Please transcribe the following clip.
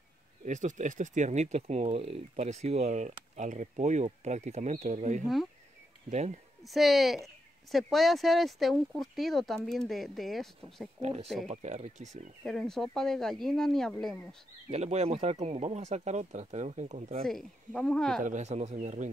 Esto es tiernito, es como parecido al repollo prácticamente, ¿verdad, hija? ¿Ven? Se puede hacer un curtido también de esto, se curte. En sopa queda riquísimo. Pero en sopa de gallina ni hablemos. Ya les voy a mostrar cómo vamos a sacar otra, tenemos que encontrar. Sí, vamos a... Y tal vez esa no se me arruine.